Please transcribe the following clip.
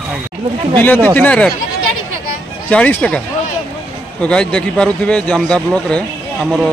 ᱵᱤᱞᱟᱹᱛᱤ ᱛᱤᱱᱟᱹᱜ ᱨᱮᱴ? 40 ᱴᱟᱠᱟ᱾ ᱛᱚ ᱜᱟᱭᱤᱡ, ᱫᱮᱠᱷᱤ ᱯᱟରୁଥିବେ, ଜାମଦା ବ୍ଲକରେ ଆମର।